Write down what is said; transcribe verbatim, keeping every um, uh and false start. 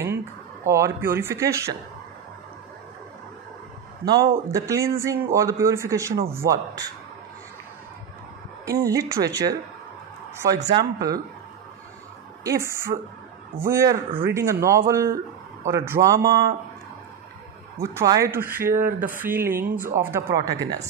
Or purification. Now, the cleansing or the purification of what? In literature, for example, if we are reading a novel or a drama, we try to share the feelings of the protagonist.